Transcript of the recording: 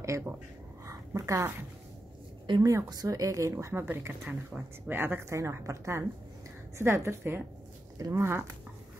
Eego. Marka ilmihii kusoo eegayn wax ma bari kartaan, akhwaati. Way adag tahay inay wax bartaan. Sidaa darteed ilmaha.